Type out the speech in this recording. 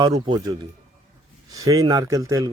উপযোগী। সেই নারকেল তেল।